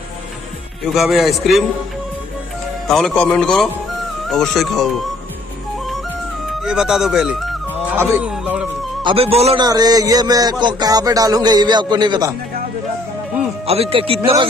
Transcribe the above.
কেউ খাবে আইসক্রিম? তাহলে কমেন্ট করো, অবশ্যই খাওয়াবো। ये बता दो पहले। अभी अभी बोलो ना रे, ये मैं को कहाँ पे डालूंगा ये भी आपको नहीं पता। अभी कितना बजे?